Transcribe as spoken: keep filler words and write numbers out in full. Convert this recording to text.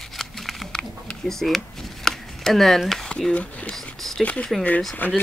You see. And then you just stick your fingers under